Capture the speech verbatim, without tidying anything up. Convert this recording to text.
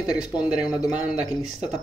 Per rispondere a una domanda che mi è stata